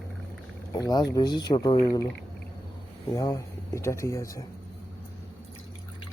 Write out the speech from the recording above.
Glass বেশি ছোট হয়ে গেল। হ্যাঁ, এটা ঠিক আছে।